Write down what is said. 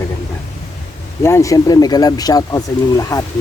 Ganda. Yan, syempre mega love shout out sa inyong lahat.